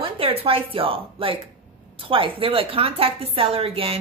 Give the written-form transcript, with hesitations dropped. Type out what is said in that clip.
Went there twice, y'all. Like, twice. They were like, contact the seller again.